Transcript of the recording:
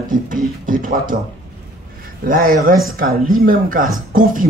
Dépi dé twa tan. L'ARS ka li menm ka konfirmé.